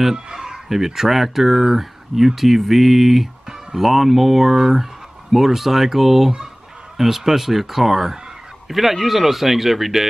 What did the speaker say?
it, maybe a tractor, UTV, lawnmower, motorcycle, and especially a car. If you're not using those things every day,